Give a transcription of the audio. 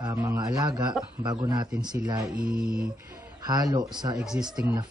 mga alaga bago natin sila ihalo sa existing na.